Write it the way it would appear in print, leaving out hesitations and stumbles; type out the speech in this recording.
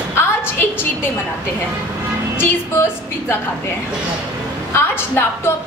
आज एक cheat day मनाते हैं, चीज बर्स्ट पिज्जा खाते हैं। आज लैपटॉप।